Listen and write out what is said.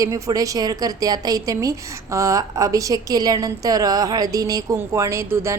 ते मी पुढे शेअर करते. आता इथे मी अभिषेक केल्यानंतर हळदीने, कुंकवाने, दुधाने.